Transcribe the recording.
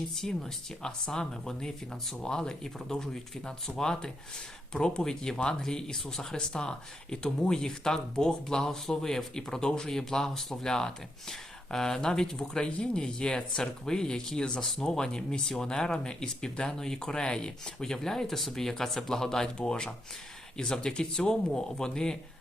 Цінності, а саме вони фінансували і продовжують фінансувати проповідь Євангелії Ісуса Христа. І тому їх так Бог благословив і продовжує благословляти. Навіть в Україні є церкви, які засновані місіонерами із Південної Кореї. Уявляєте собі, яка це благодать Божа? І завдяки цьому вони